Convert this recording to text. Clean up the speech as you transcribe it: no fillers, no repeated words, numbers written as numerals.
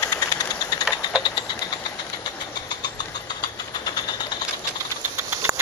(no speech)